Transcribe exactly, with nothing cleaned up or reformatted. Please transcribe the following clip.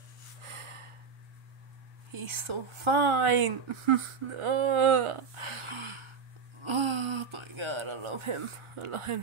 He's so fine. Oh. Oh my god, I love him. I love him.